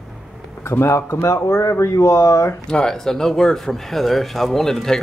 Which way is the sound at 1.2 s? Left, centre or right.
Left.